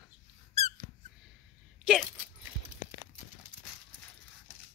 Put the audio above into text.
Get.